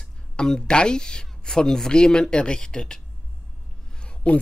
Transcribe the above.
am Deich von Bremen errichtet und